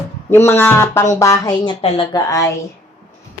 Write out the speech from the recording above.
Yung mga pangbahay niya talaga ay.